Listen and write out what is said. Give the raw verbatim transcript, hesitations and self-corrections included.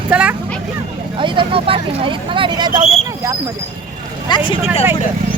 चला. अहो, इथं नो पार्किंग आहे. इथनं गाडी काय जाऊ देत नाही आतमध्ये. जाशील तिथं पुढं.